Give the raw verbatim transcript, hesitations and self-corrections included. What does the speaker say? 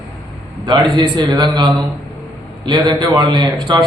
దాడి చేసే విధంగాను, లేదంటే వాళ్ళని ఎక్స్ట్రా.